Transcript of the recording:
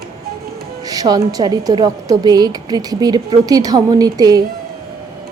সঞ্চারিত রক্তবেগ পৃথিবীর প্রতি ধমনীতে।